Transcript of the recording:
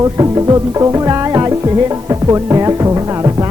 যদি তোমরা আইসেন কন্যা সোনার।